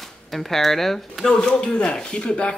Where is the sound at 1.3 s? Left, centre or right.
Centre.